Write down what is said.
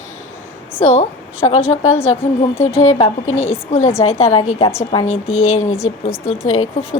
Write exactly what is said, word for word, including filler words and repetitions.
So সকাল সকাল যখন ঘুম থেকে উঠে বাবুকে নিয়ে স্কুলে যাই, তার আগে গাছে পানি দিয়ে নিজে প্রস্তুত হয়ে খুব।